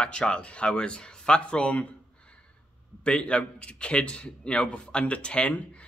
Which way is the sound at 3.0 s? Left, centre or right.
Left.